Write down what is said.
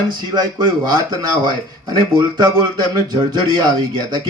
સિવાય કોઈ વાત ના હોય અને બોલતા બોલતા એમને જળજડિયા આવી ગયા હતા.